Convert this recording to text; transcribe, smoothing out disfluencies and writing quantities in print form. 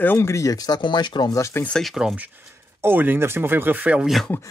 A Hungria, que está com mais cromos, acho que tem 6 cromos. Olha, ainda por cima veio o Rafael Leão.